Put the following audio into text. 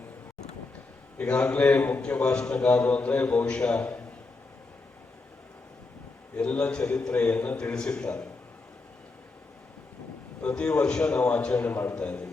ಈಗಾಗಲೇ ಮುಖ್ಯ ಭಾಷಣಗಾರರು ಅಂದರೆ ಬಹುಶಃ ಎಲ್ಲ ಚರಿತ್ರೆಯನ್ನು ತಿಳಿಸಿರ್ತಾರೆ. ಪ್ರತಿ ವರ್ಷ ನಾವು ಆಚರಣೆ ಮಾಡ್ತಾ ಇದ್ದೀವಿ.